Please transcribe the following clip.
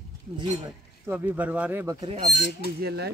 जी भाई, तो अभी भरवा रहे हैं बकरे, आप देख लीजिए लाइव।